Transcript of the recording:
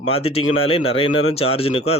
மாற்றிட்டிங்கனாலே நிறைய நேரம் சார்ஜ் நிற்கும்.